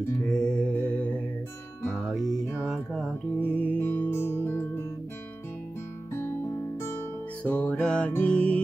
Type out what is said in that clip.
て舞い上がる。空に。